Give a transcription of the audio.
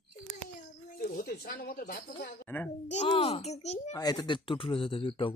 होइन? यता त्यत्रो ठुलो छ त फेरि टाउको।